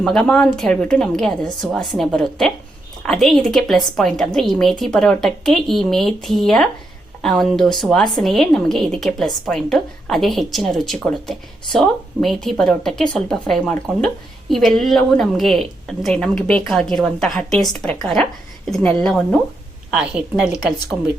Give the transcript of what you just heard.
ಮಗಮ ಅಂತ ಹೇಳ್ಬಿಟ್ಟು ನಮಗೆ ಅದರ ಸುವಾಸನೆ ಬರುತ್ತೆ. ಅದೇ ಇದಕ್ಕೆ ಪ್ಲಸ್ ಪಾಯಿಂಟ್. ಅಂದರೆ ಈ ಮೇಥಿ ಪರೋಟಕ್ಕೆ ಈ ಮೇಥಿಯ ಒಂದು ಸುವಾಸನೆಯೇ ನಮಗೆ ಇದಕ್ಕೆ ಪ್ಲಸ್ ಪಾಯಿಂಟು. ಅದೇ ಹೆಚ್ಚಿನ ರುಚಿ ಕೊಡುತ್ತೆ. ಸೊ ಮೇಥಿ ಪರೋಟಕ್ಕೆ ಸ್ವಲ್ಪ ಫ್ರೈ ಮಾಡಿಕೊಂಡು ಇವೆಲ್ಲವೂ ನಮಗೆ, ಅಂದರೆ ನಮಗೆ ಬೇಕಾಗಿರುವಂತಹ ಟೇಸ್ಟ್ ಪ್ರಕಾರ ಇದನ್ನೆಲ್ಲವನ್ನು ಆ ಹಿಟ್ಟಿನಲ್ಲಿ ಕಲಿಸ್ಕೊಂಡ್ಬಿಟ್ಟು.